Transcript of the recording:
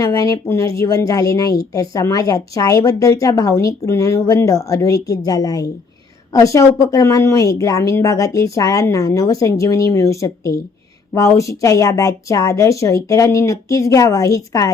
नव्याने पुनर्जीवन झाले नाही, तर समाजात शाळेबद्दलचा भावनिक ऋणानुबंध अधोरेखित झाला आहे. अशा उपक्रमांमुळे ग्रामीण भागातील शाळांना नवसंजीवनी मिळू शकते. वावोशीच्या या बॅचचा आदर्श इतरांनी नक्कीच घ्यावा, हीच काळाची.